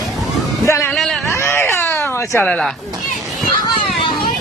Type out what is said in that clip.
亮亮亮亮，哎呀，我下来了。